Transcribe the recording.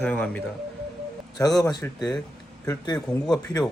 사용합니다. 작업하실 때 별도의 공구가 필요.